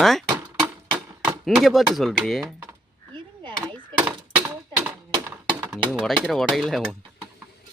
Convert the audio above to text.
ஆ, இங்கே பார்த்து சொல்றியே. இருங்க, ஐஸ் கட்டி போட்டுறேங்க. நீ உடைக்கிற உடையில.